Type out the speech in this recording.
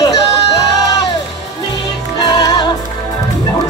Needs now.